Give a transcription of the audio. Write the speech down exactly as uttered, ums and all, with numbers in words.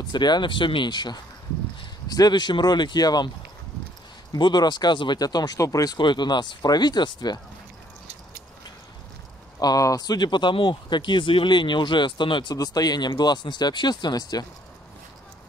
Реально все меньше. В следующем ролике я вам буду рассказывать о том, что происходит у нас в правительстве. Судя по тому, какие заявления уже становятся достоянием гласности общественности,